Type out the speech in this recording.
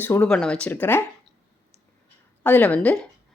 சூடு பண்ண வச்சுருக்கிறேன். அதில் வந்து